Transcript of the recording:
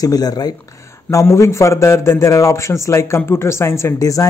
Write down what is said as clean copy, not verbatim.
Similar, right? Now moving further, then there are options like computer science and design.